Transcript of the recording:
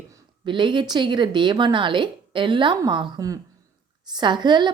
விளையச் செய்கிற தேவனாலே எல்லாம் ஆகும். சகல.